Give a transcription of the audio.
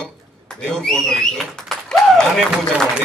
ದೇವ್ರ ಫೋಟೋ ಇಟ್ಟು ನಾನೇ ಪೂಜೆ ಮಾಡಿ.